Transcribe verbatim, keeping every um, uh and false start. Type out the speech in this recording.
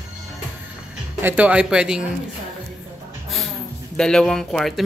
Ito ay pwedeng dalawang kwarto.